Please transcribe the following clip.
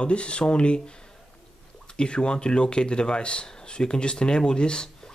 Now this is only if you want to locate the device, so you can just enable this.